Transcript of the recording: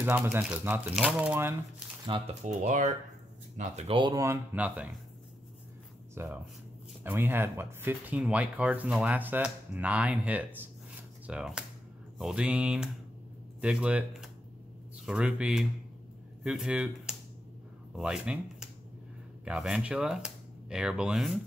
Zamazentas, not the normal one, not the full art, not the gold one, nothing. So, and we had, what, 15 white cards in the last set? 9 hits. So, Goldeen, Diglett, Skorupi, Hoot Hoot, Lightning, Galvantula, Air Balloon.